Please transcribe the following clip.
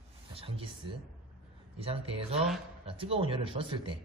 자, 장기스. 이 상태에서 뜨거운 열을 주었을 때.